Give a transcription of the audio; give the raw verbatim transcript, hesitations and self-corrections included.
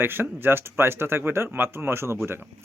Collection. Just প্রাইসটা থাকবে এটার মাত্র নয়শো নব্বই টাকা।